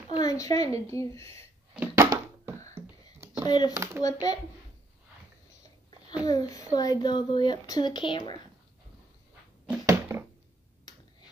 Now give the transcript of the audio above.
Oh, I'm trying to do this. Try to flip it. I'm gonna slide all the way up to the camera.